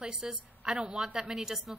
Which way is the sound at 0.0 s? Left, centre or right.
Centre.